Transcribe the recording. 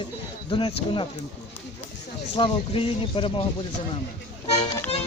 Донецького напрямку. Слава Україні! Перемога буде за нами!